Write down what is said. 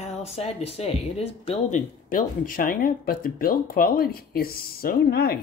Well, sad to say, it is built in China, but the build quality is so nice.